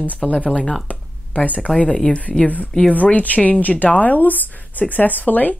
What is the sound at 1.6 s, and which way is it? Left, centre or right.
Speech, left.